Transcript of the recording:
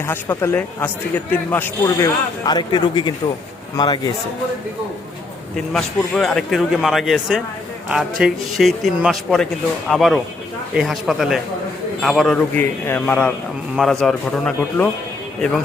হাসপাতালে আজ থেকে 3 মাস পূর্বেও আরেকটি রোগী কিন্তু মারা গিয়েছে। 3 মাস পূর্বে আরেকটি রোগী মারা গিয়েছে, আর ঠিক সেই 3 মাস পরে কিন্তু আবারও এই হাসপাতালে আবারও রোগী মারা যাওয়ার ঘটনা ঘটলো। এবং